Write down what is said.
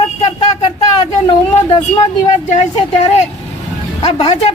કરતા કરતા આજે નવમો 10મો દિવસ જાય છે ત્યારે આ ભાજપ.